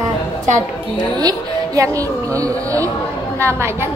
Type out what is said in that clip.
Jadi yang ini namanya.